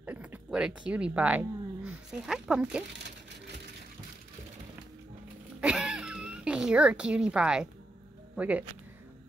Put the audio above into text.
What a cutie pie. Say hi, pumpkin. You're a cutie pie. Look at.